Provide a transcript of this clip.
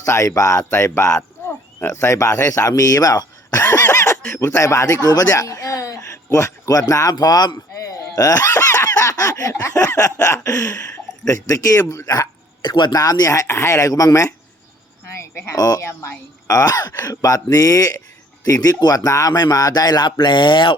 ใส่บาตร ใส่บาตร ใส่บาตรให้สามีเปล่า มึงใส่บาตรให้กูปะเนี่ย เออ กรวดน้ำพร้อม เออ เออ ตะกี้กรวดน้ำเนี่ยให้อะไรกูบ้างไหม ให้ไปหาเมียใหม่ อ๋อ บัดนี้สิ่งที่กรวดน้ำให้มาได้รับแล้ว